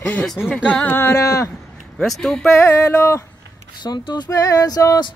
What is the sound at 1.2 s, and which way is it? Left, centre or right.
Speech, left.